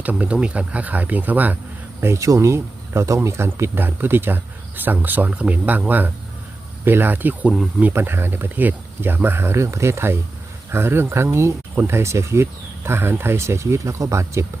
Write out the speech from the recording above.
จำเป็นต้องมีการค้าขายเพียงแค่ว่าในช่วงนี้เราต้องมีการปิดด่านเพื่อที่จะสั่งสอนเขมรบ้างว่า เวลาที่คุณมีปัญหาในประเทศ อย่ามาหาเรื่องประเทศไทย หาเรื่องครั้งนี้คนไทยเสียชีวิต ทหารไทยเสียชีวิตแล้วก็บาดเจ็บ